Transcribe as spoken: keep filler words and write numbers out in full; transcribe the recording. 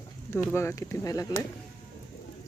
धूर बघा किती व्हायला लागलंय.